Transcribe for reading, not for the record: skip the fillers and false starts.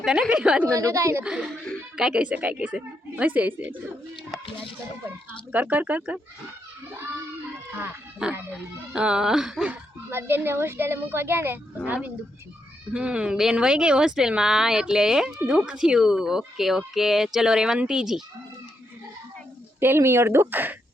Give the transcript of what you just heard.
તને કઈ વાતનું દુઃખ થયું? કાંઈ કહીશે, કાંઈ કહીશે, હશે હશે. યાદ કરવું પડે. કર કર કર કર. હા, યાદ આવી ગયું. હા. મારી બેનને હોસ્ટેલે મૂકવા ગયા ને, પછી આવીને દુઃખ થયું. બેન વહી ગઈ હોસ્ટેલમાં એટલે દુઃખ થયું. ઓકે, ચલો રેવંતીજી, ટેલ મી your દુઃખ.